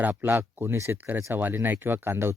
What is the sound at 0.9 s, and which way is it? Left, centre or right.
Speech, right.